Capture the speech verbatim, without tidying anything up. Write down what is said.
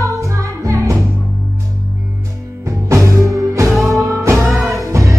My name. You know my name.